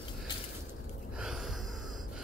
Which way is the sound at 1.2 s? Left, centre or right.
Centre.